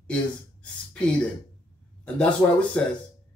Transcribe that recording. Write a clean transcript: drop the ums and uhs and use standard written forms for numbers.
is speeding. And that's why we says